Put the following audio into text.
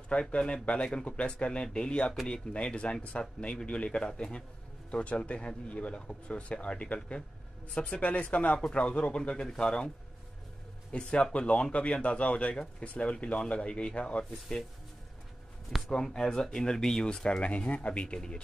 Subscribe कर लें, bell icon को प्रेस कर लें। डेली आपके लिए एक नए डिज़ाइन के साथ नई वीडियो लेकर आते हैं। तो चलते हैं जी ये वाला खूबसूरत से आर्टिकल के। सबसे पहले इसका मैं आपको ट्राउज़र ओपन करके दिखा रहा हूँ। इससे आपको लॉन का भी अंदाज़ा हो जाएगा किस लेवल की लॉन लगाई गई है, और इसको हम as a inner भी यूज़ कर रहे हैं अभी के लिए।